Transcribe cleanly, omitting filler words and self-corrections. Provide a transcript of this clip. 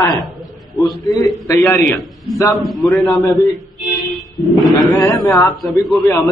है उसकी तैयारियां सब मुरैना में भी कर रहे हैं। मैं आप सभी को भी।